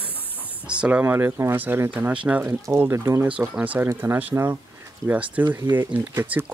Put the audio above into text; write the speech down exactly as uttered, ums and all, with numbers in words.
Assalamu alaikum, Ansar International and all the donors of Ansar International. We are still here in Keti.